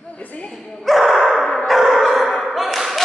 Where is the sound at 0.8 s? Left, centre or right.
Centre.